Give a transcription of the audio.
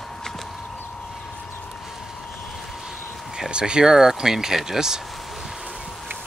Okay, so here are our queen cages.